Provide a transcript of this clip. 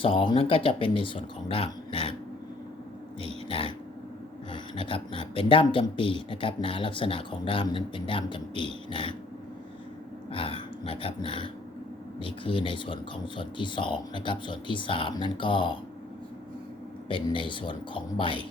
2นั้นก็จะเป็นในส่วนของด้ามนะ นี่นะ นะครับนะเป็นด้ามจำปีนะครับนะลักษณะของด้ามนั้นเป็นด้ามจำปีนะ นะครับนะ นี่คือในส่วนของส่วนที่2นะครับส่วนที่3นั้นก็ เป็นในส่วนของใบ